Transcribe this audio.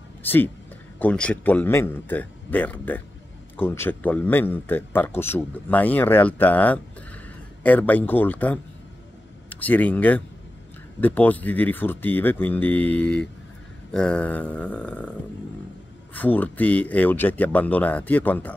Sì, concettualmente verde, concettualmente Parco Sud, ma in realtà erba incolta, siringhe, depositi di rifurtive, quindi furti e oggetti abbandonati e quant'altro.